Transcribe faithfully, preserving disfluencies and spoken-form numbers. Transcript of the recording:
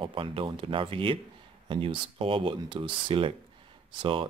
Up and down to navigate and use power button to select. So.